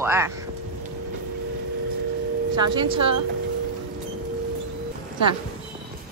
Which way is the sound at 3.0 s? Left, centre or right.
Right.